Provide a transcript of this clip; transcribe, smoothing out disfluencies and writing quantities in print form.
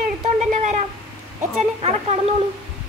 എടുത്തോണ്ട് തന്നെ വരാം. അച്ഛൻ അവിടെ കടന്നോളൂ.